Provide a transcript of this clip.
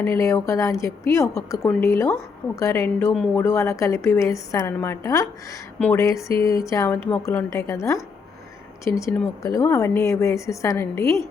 లేవు కదా అని చెప్పి ఒక్కొక్క కుండీలో ఒక 2, 3 అలా కలిపి వేస్తానమాట. మూడేసి చామంతి మొక్కలు ఉంటాయి కదా, చిన్న చిన్న మొక్కలు, అవన్నీ వేసేస్తానండి.